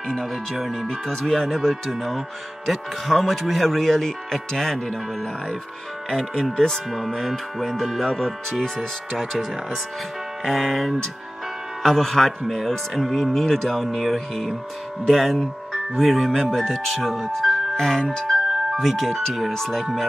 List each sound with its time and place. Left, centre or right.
0.1 s speech: centre
7.2 s speech: centre